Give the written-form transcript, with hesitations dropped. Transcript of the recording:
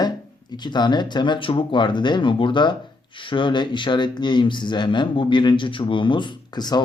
İki tane temel çubuk vardı değil mi? Burada şöyle işaretleyeyim size hemen. Bu birinci çubuğumuz kısa.